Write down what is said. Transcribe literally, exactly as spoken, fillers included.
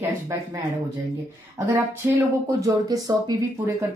Cashback में add हो जाएंगे। अगर आप छह लोगों को जोड़ के सौ पीवी पूरे करते।